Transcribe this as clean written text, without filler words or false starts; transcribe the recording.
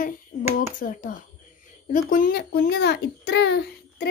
Box കേട്ടോ. ഇത് കുഞ്ഞതാ, ഇത്ര.